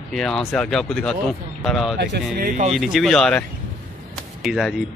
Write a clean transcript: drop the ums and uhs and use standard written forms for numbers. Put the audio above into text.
ये यहाँ से आगे आपको दिखाता हूँ। सारा देखें, ये नीचे भी जा रहा है। जी।